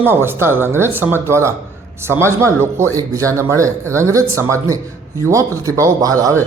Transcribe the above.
વસતા રંગરેજ સમાજ દ્વારા સમાજમાં લોકો એકબીજાને મળે, રંગરેજ સમાજની યુવા પ્રતિભાઓ બહાર આવે.